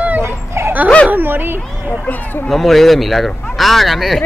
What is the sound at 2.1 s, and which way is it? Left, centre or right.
Speech, left.